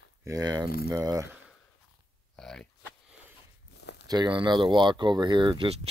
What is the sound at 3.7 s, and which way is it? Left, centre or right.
Tearing, left.